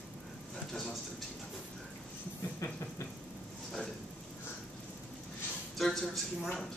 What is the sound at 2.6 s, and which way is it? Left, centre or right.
Vehicle, left.